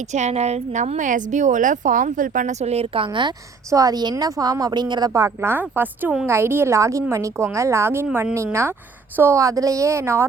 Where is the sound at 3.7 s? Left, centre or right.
Right.